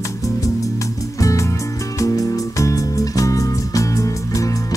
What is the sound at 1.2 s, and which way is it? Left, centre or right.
Music, left.